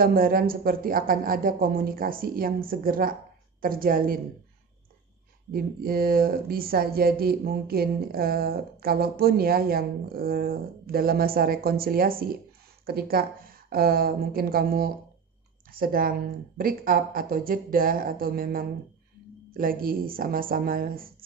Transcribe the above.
Gambaran seperti akan ada komunikasi yang segera terjalin. Bisa jadi mungkin kalaupun ya yang dalam masa rekonsiliasi, ketika mungkin kamu sedang break up atau jeda atau memang lagi sama-sama.